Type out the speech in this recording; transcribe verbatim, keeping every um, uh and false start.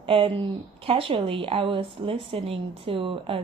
And casually, I was listening to a